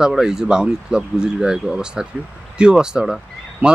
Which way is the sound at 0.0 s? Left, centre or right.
Centre.